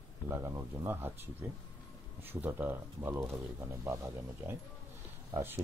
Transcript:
লাগানোর জন্য হাত ছিপে সুতাটা ভালোভাবে এখানে বাঁধা যেন যায়। আর সে